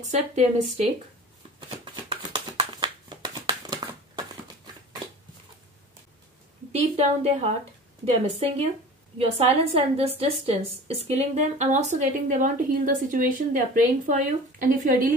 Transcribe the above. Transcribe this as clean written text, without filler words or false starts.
Accept their mistake. Deep down their heart, they are missing you. Your silence and this distance is killing them. I'm also getting they want to heal the situation. They are praying for you. And if you are dealing